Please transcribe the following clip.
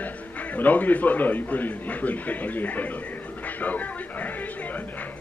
But don't get it fucked up. You pretty. You pretty. Don't get it fucked up. For sure. Alright, so goddamn.